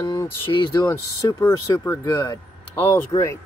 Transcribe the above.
She's doing super, super good. All's great.